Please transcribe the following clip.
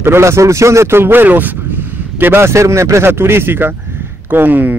Pero la solución de estos vuelos, que va a ser una empresa turística con